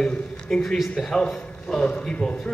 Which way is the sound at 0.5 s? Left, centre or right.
Centre.